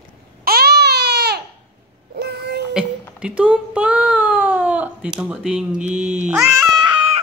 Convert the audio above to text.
Ditumpuk. Ditumpuk tinggi.